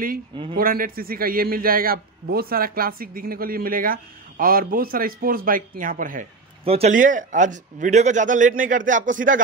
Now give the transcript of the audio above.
400 CC का ये मिल जाएगा। बहुत सारा क्लासिक दिखने को लिए मिलेगा और बहुत सारा स्पोर्ट्स बाइक यहाँ पर है। तो चलिए आज वीडियो को ज़्यादा लेट नहीं करते, आपको सीधा।